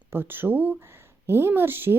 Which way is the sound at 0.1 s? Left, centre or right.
Right.